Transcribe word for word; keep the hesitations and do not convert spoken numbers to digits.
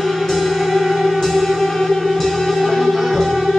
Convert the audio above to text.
(no speech)